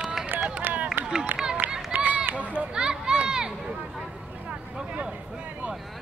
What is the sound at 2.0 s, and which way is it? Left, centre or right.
Run, right.